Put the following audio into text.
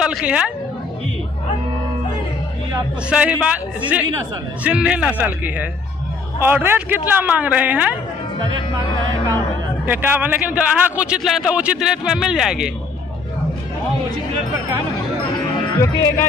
नस्ल की है? सही बात, सिंधी नस्ल की है। और रेट कितना मांग रहे हैं? रेट मांग रहे हैं 51। लेकिन ग्राहक उचित लें तो उचित रेट में मिल जाएगी। उचित रेट पर कहाँ। जो कि।